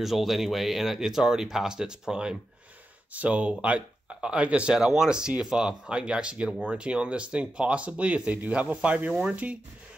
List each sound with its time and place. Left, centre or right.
0.0 s speech: centre